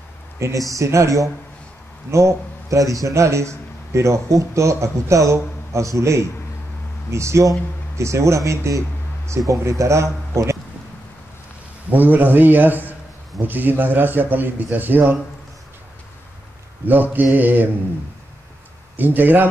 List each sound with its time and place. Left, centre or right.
0.6 s a man's voice: right
11.9 s a man's voice: right
16.8 s a man's voice: right
18.9 s a man's voice: right